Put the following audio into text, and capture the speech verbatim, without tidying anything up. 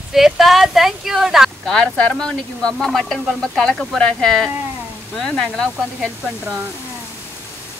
Shweta, thank you. கார சாரமா இன்னைக்கு உங்க அம்மா மட்டன் குழம்பு கலக்க போறாங்க. நாங்களாம் உட்காந்து ஹெல்ப் பண்றோம்.